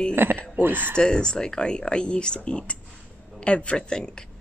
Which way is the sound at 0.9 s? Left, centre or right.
Centre.